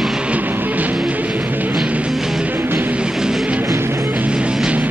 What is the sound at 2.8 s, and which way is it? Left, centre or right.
Music, centre.